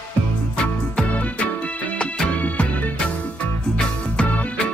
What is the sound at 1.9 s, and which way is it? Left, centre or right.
Music, left.